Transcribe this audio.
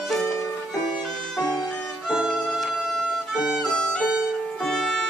(no speech)